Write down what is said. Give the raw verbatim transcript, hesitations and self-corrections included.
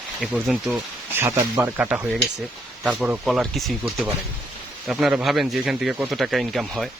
এ পর্যন্ত সাত আটবার কাটা হয়ে গেছে, তারপরেও কলার কিছুই করতে পারেনি। তো আপনারা ভাবেন যে এখান থেকে কত টাকা ইনকাম হয়।